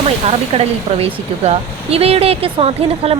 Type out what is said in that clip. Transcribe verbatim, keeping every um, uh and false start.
അറബിക്കടലിൽ പ്രവേശിക്കുക. ഇവയുടെയൊക്കെ സ്വാധീന ഫലം.